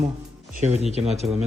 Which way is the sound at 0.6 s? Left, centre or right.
Right.